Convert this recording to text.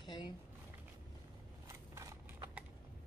Okay.